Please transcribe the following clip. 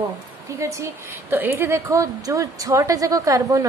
ଠିକ ଅଛି। ତ ଏଇଠି ଦେଖ, ଯୋଉ ଛଅଟା ଯାକ କାର୍ବନ।